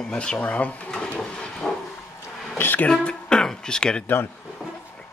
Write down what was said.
Mess around. Just get it done.